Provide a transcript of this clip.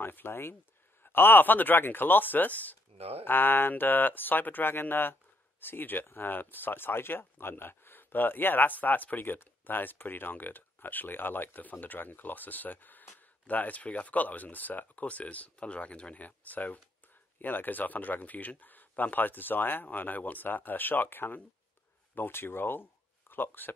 High Flame. Ah, Thunder Dragon Colossus. Nice. And Cyber Dragon Sieger. Sieger? I don't know. But yeah, that's pretty good. That is pretty darn good, actually. I like the Thunder Dragon Colossus, so that is pretty good. I forgot that was in the set. Of course it is. Thunder Dragons are in here. So yeah, that goes our Thunder Dragon Fusion. Vampire's Desire. I know who wants that. Shark Cannon. Multi-Roll. Clock.